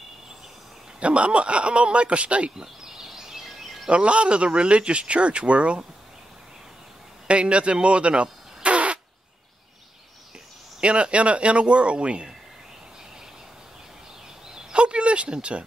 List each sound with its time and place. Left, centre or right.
0.9 s speech: right
2.5 s a sound: centre
3.8 s a man's voice: right
7.2 s fart: right
10.8 s a man's voice: right
14.7 s a sound: right